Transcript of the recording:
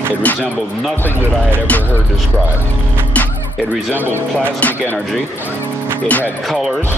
It resembled nothing that I had ever heard described. It resembled plasmic energy. It had colors.